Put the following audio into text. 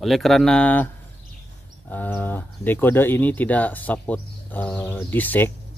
Oleh kerana decoder ini tidak support DSEC.